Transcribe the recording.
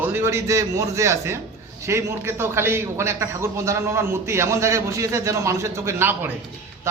হলদিবাড়ি যে মোড় যে আছে, সেই মোড়কে তো খালি ওখানে একটা ঠাকুর পঞ্চানন মূর্তি এমন জায়গায় বসিয়েছে যেন মানুষের চোখে না পড়ে।